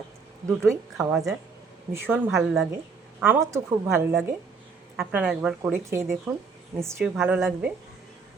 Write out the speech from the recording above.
দুটোই খাওয়া যায়, ভীষণ ভালো লাগে। আমার তো খুব ভালো লাগে। আপনারা একবার করে খেয়ে দেখুন, নিশ্চয়ই ভালো লাগবে।